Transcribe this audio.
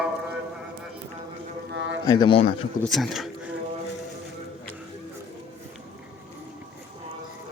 А йдемо в напрямку до центру.